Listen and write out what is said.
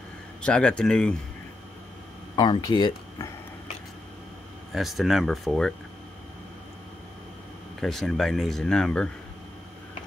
So I got the new arm kit. That's the number for it, in case anybody needs a number.